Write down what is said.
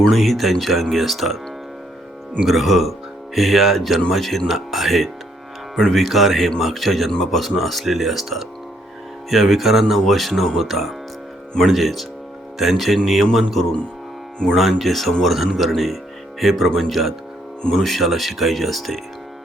गुणही त्यांच्या अंगी असतात. ग्रह हे ह्या जन्माचे आहेत, पण विकार हे मागच्या जन्मापासून असलेले असतात. या विकारांना वश न होता, म्हणजेच त्यांचे नियमन करून गुणांचे संवर्धन करणे हे प्रपंचात मनुष्याला शिकायचे असते.